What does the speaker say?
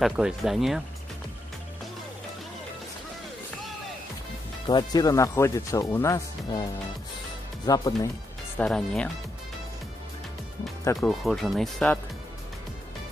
Такое здание. Квартира находится у нас в западной стороне. Вот такой ухоженный сад.